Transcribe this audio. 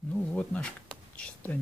Ну вот наш чисто.